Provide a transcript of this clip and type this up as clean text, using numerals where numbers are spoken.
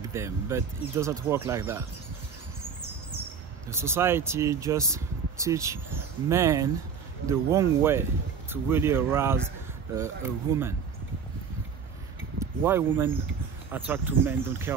Them, but it doesn't work like that. The society just teach men the wrong way to really arouse a woman. Why women attract to men don't care.